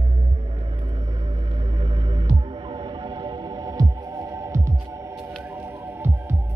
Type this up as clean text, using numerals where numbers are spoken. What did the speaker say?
(no speech)